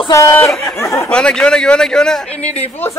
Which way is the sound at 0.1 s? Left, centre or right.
Left.